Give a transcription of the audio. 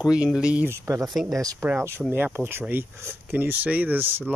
green leaves, but I think they're sprouts from the apple tree. Can you see there's